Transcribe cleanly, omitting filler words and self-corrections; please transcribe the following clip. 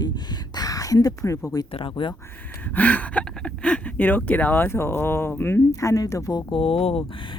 다 핸드폰을 보고 있더라고요. 이렇게 나와서 하늘도 보고.